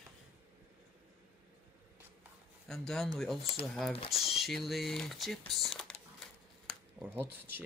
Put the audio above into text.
And then we also have chili chips, or hot